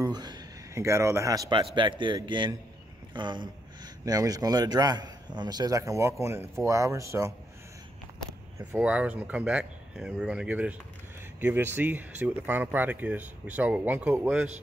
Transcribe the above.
And got all the hot spots back there again. Now we're just gonna let it dry. It says I can walk on it in 4 hours, so in 4 hours I'm gonna come back and we're gonna give it a see what the final product is. We saw what one coat was.